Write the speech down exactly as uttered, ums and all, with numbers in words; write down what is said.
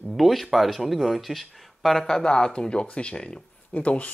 Dois pares são ligantes para cada átomo de oxigênio. Então,